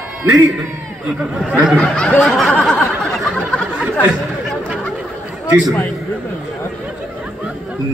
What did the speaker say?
नहीं, जी सर।